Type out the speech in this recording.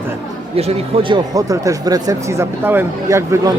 Jeżeli chodzi o hotel, też w recepcji zapytałem, jak wygląda.